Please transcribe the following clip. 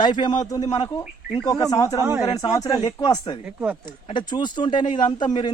Life ఏమవుతుంది మనకు ఇంకొక సంవత్సరం, ఇంకా 2 సంవత్సరాలు ఎక్కువ వస్తుంది. ఎక్కువ వస్తుంది. అంటే చూస్తుంటేనే ఇదంతా మీరు.